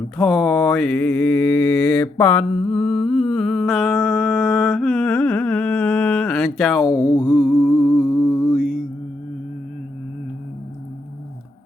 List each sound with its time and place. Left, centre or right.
0.2 s mantra: centre
7.0 s mantra: centre
7.3 s mantra: centre